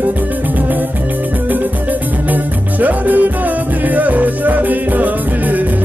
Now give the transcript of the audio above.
Chéri nambiye, chéri nambiye.